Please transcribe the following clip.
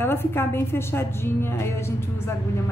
Ela ficar bem fechadinha, aí a gente usa a agulha.